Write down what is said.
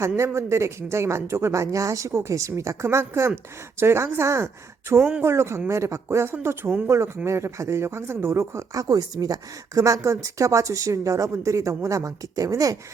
받는 분들이 굉장히 만족을 많이 하시고 계십니다. 그만큼 저희가 항상 좋은 걸로 경매를 받고요. 선도 좋은 걸로 경매를 받으려고 항상 노력하고 있습니다. 그만큼 지켜봐 주신 여러분들이 너무나 많기 때문에.